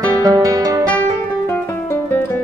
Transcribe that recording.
(no speech)